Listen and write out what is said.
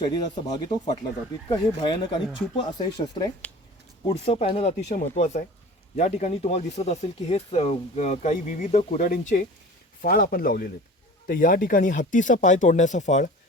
शरीराचा भाग आहे तो फाटला जातो. इतकं हे भयानक आणि छुपं असं हे शस्त्र आहे. पुढचं पॅनल अतिशय महत्त्वाचं आहे. या ठिकाणी तुम्हाला दिसत असेल की हे काही विविध कुऱ्हाडींचे फाळ आपण लावलेले आहेत. तर या ठिकाणी हत्तीचा पाय तोडण्याचा फाळ.